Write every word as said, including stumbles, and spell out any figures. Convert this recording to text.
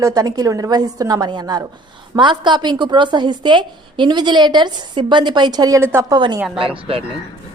తనిఖీలు నిర్వహిస్తున్నామని అన్నారు. మాస్ కాపీయింగ్కు ప్రోత్సహిస్తే ఇన్విజిలేటర్స్ సిబ్బందిపై చర్యలు తప్పవని అన్నారు. ఫ్లయింగ్ స్క్వాడ్ని.